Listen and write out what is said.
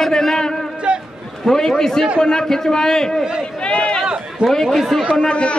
देना, कोई किसी को ना खिंचवाए, कोई किसी को ना खिंचवाए।